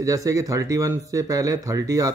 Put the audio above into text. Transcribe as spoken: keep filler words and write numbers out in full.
जैसे कि thirty one से पहले थर्टी आता।